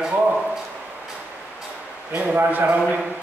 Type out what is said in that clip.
Koht. Rahn Sarawi.